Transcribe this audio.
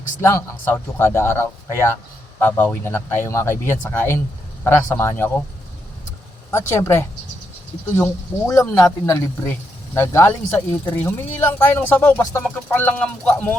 Lang ang sahod ko kada araw. Kaya babawi na lang tayo, mga kaibigan, sa kain. Tara, samahan niyo ako. At syempre, ito yung ulam natin na libre na galing sa eatery. Humingi lang tayo ng sabaw basta makapal lang ang mukha mo.